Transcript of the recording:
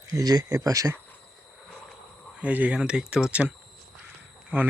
এই যে এ পাশে, এই যে এখানে দেখতে পাচ্ছেন। অনেক।